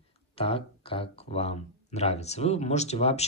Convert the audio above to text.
так, как вам нравится. Вы можете вообще